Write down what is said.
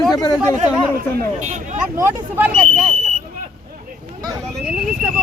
నాకు నోటీస్ ఇవ్వాలి కదా సార్. ఎందుకు తీసుకో?